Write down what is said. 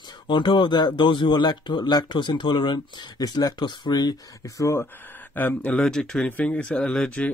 On top of that, those who are lactose intolerant, it's lactose free. If you're allergic to anything, it's allergy.